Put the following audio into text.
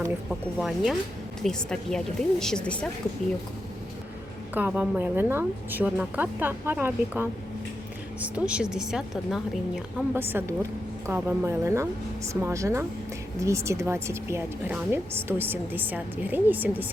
Пакування 305 гривень 60 копійок. Кава мелена, чорна катта арабіка 161 гривня. Амбасадор, кава мелена, смажена 225 грамів, 172 гривні.